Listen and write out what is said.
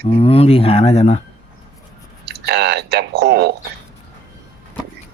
วิ่ง 5 นะอาจารย์เนาะ จับคู่